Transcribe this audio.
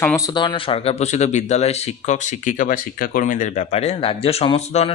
সমস্ত ধরনের সরকার পোষিত বিদ্যালয়ের শিক্ষক, শিক্ষিকা বা শিক্ষাকর্মীদের ব্যাপারে। রাজ্যের সমস্ত ধরনের।